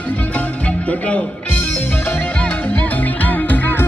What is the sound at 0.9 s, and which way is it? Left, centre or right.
Music, left.